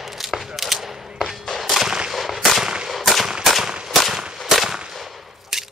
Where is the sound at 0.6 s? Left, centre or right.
Centre.